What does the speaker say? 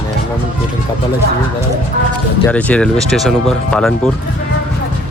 અને અમે total couple જ છીએ, બરાબર. અત્યારે છે રેલવે સ્ટેશન ઉપર પાલનપુર.